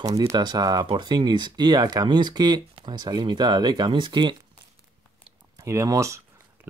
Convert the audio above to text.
Funditas a Porzingis y a Kaminsky, esa limitada de Kaminsky. Y vemos